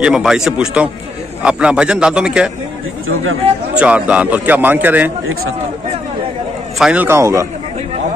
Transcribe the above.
ये मैं भाई से पूछता हूँ, अपना भाईजान दांतों में क्या है? चार दांत। और क्या मांग क्या रहे हैं? 170। फाइनल कहाँ होगा?